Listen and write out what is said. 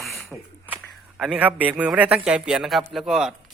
อันนี้ครับเบรกมือไม่ได้ตั้งใจเปลี่ยนนะครับ แล้วก็